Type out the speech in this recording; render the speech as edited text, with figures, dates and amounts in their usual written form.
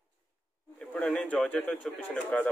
ఇప్పుడు అన్ని జార్జెట్లో చూపించినాం కదా.